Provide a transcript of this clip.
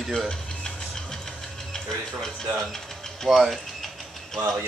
Do it. Get ready for when it's done. Why? Well,